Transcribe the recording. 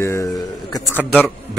كتقدر.